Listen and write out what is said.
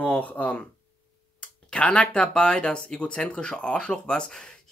Noch Karnak dabei, das egozentrische Arschloch, was